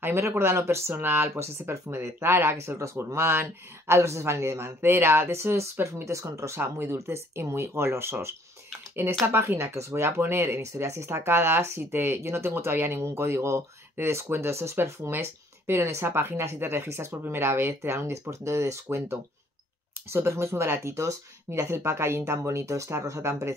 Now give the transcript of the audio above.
A mí me recuerda en lo personal pues ese perfume de Zara, que es el Rose Gourmand, al Roses Vanille de Mancera, de esos perfumitos con rosa muy dulces y muy golosos. En esta página que os voy a poner en historias destacadas, yo no tengo todavía ningún código de descuento de estos perfumes, pero en esa página si te registras por primera vez te dan un 10% de descuento. Son perfumes muy baratitos. Mirad el packaging tan bonito, esta rosa tan preciosa.